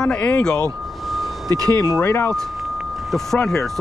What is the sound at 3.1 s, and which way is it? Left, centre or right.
Speech, centre.